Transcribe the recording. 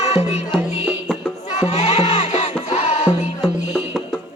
अधिपती, साऱ्या राजांचा अधिपती.